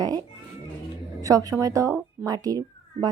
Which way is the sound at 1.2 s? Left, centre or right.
Centre.